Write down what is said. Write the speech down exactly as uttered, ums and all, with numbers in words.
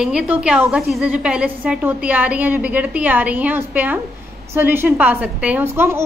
तो क्या होगा, चीज़ें जो पहले से सेट होती आ रही हैं, जो बिगड़ती आ रही हैं, उस पर हम सोल्यूशन पा सकते हैं, उसको हम।